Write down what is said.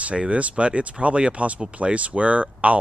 Say this, but it's probably a possible place where I'll